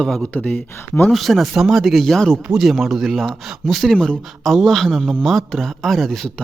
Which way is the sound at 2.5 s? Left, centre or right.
Centre.